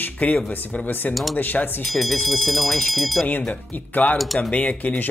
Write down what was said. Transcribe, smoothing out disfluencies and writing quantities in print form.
Inscreva-se para você não deixar de se inscrever se você não é inscrito ainda. E claro, também aquele